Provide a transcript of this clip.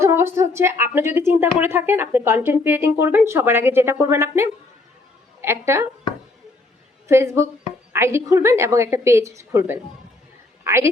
প্রথম অবস্থা হচ্ছে, আপনি যদি চিন্তা করে থাকেন আপনি কন্টেন্ট ক্রিয়েটিং করবেন, সবার আগে যেটা করবেন, আপনি একটা ফেসবুক আইডি খুলবেন এবং একটা পেজ খুলবেন। আইডি।